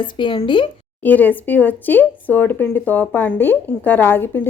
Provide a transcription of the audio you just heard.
Recipe అండి. ఈ recipe వచ్చి సోడిపిండి తోప అండి. ఇంకా రాగిపిండి.